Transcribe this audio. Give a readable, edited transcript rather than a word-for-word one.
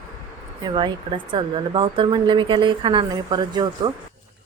हे बा, इकडंच चालू झालं. भाऊ तर म्हणलं, मी काय लई खाणार नाही, मी परत जेवतो.